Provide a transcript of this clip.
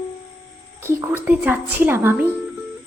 কি করতে যাচ্ছিলাম আমি?